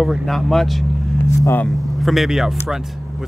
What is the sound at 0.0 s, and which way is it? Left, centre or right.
Speech, centre.